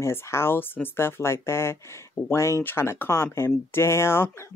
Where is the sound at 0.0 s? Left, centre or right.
Left.